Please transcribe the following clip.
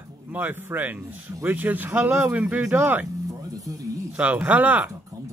My friends, which is hello in Budai. So hello.